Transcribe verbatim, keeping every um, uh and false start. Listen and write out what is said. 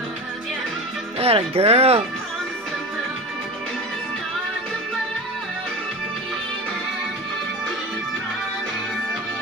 That a girl.